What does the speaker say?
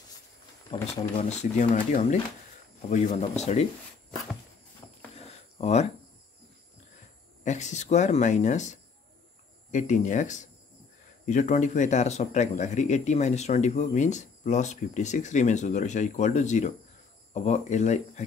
अब सल्भ गर्न सिद्ध्याउन आँट्यो हामीले। अब योभन्दा पछाडि or x square minus 18x, यो 24 यता आएर सबट्र्याक्ट हुँदाखेरि 80 minus 24 means plus 56 remains हुँदो रहेछ, equal to 0। अब यसलाई।